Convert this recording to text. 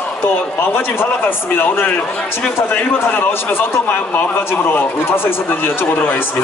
또 마음가짐이 달랐 같습니다. 오늘 지명타자 1번 타자 나오시면서 어떤 마음가짐으로 우리 타석에 섰는지 여쭤보도록 하겠습니다.